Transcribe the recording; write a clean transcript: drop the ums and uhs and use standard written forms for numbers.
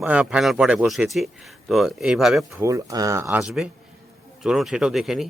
Final পটে বসিয়েছি। তো এইভাবে ফুল আসবে। চলুন সেটাও দেখে নিই।